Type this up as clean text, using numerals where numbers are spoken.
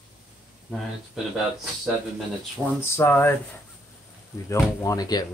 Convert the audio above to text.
All right, it's been about 7 minutes one side. We don't want to get